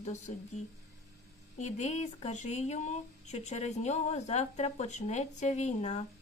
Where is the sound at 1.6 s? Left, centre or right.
Left.